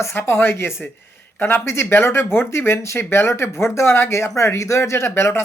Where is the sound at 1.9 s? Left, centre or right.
Left.